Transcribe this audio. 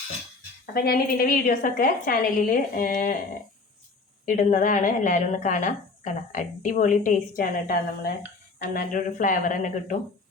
അപ്പം ഞാൻ ഇതിന്റെ വീഡിയോസൊക്കെ ചാനലിൽ ഇടുന്നതാണ്, എല്ലാവരും ഒന്ന് കാണാം. കാണാം, അടിപൊളി ടേസ്റ്റാണ് കേട്ടോ. നമ്മൾ നല്ലൊരു ഫ്ലേവർ തന്നെ കിട്ടും.